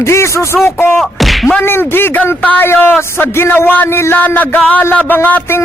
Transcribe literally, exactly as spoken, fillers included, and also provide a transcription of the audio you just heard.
Hindi susuko, manindigan tayo sa ginawa nila, nag-aalab ang ating